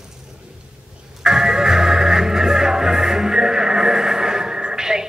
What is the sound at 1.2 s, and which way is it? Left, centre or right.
Music, centre.